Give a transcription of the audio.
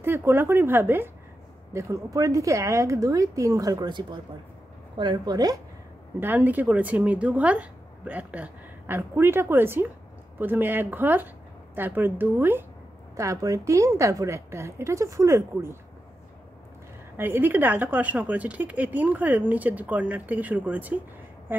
থেকে কোনাকুনিভাবে দেখুন উপরের দিকে 1 2 3 ঘর করেছি পরপর, করার পরে ডান দিকে করেছি আমি 2 ঘর একটা, আর কুড়িটা করেছি প্রথমে 1 ঘর, তারপরে 2, তারপরে 3, তারপরে একটা। এটা হচ্ছে ফুলের কুড়ি। আর এদিকে ডালটা করার সময় করেছি ঠিক এই 3 ঘরের নিচের কর্নার থেকে শুরু করেছি।